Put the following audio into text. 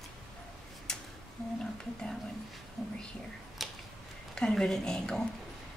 And I'll put that one over here, kind of at an angle.